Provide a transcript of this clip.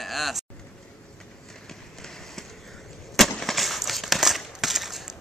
Ass.